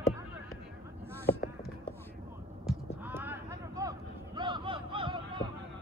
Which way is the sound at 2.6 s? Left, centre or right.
Centre.